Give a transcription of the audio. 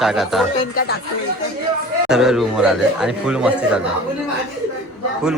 टाक आता. सर्व रूमवर आले आणि फुल मस्ती चालू आहे. फुल.